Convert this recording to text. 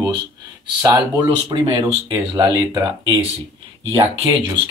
Salvo los primeros, es la letra S. Y aquellos